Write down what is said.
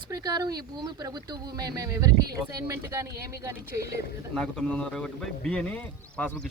ప్రకారం ఈ భూమి ప్రభుత్వ భూమి, మేము ఎవరికి అసైన్మెంట్ కానీ ఏమి కానీ చేయలేదు కదా. నాకు 961/B అని పాస్బుక్.